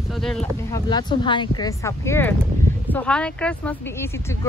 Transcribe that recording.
So they have lots of honeycrisp up here. So honeycrisp must be easy to grow.